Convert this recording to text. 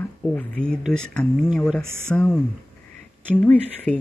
Ouvidos à minha oração, que não é feita.